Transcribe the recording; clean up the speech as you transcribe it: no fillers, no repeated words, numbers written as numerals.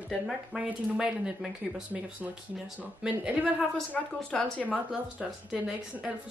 I Danmark. Mange af de normale net, man køber, som ikke er fra sådan noget Kina og sådan noget. Men alligevel har faktisk en ret god størrelse. Jeg er meget glad for størrelsen. Den er ikke sådan alt for.